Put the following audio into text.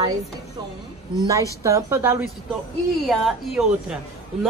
Louis Vuitton. Na estampa da Louis Vuitton e outra.